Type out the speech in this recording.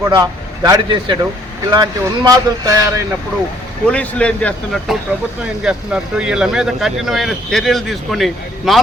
కూడా దాడి చేశాడు. ఇలాంటి ఉన్మాదులు తయారైనప్పుడు పోలీసులు ఏం చేస్తున్నట్టు, ప్రభుత్వం ఏం చేస్తున్నట్టు, వీళ్ళ మీద కఠినమైన చర్యలు తీసుకొని.